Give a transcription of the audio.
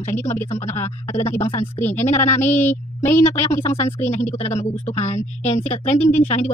Siya. Hindi ito mabigat sa mukha na katulad ng ibang sunscreen. And may na-try akong isang sunscreen na hindi ko talaga magugustuhan. And trending din siya, hindi ko